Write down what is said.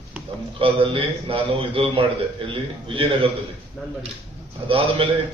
ನಮ್ಮ ಕಾಲದಲ್ಲಿ ನಾನು ಇದ್ರಲ್ಲಿ ಮಾಡಿದೆ, ಎಲ್ಲಿ? ವಿಜಯನಗರದಲ್ಲಿ. ಅದಾದ ಮೇಲೆ.